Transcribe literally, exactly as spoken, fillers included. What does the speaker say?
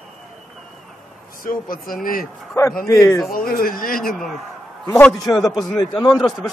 Все, пацани, Капець. Завалили Леніну. Мало що треба позвонити. А ну, Андрос, тебе.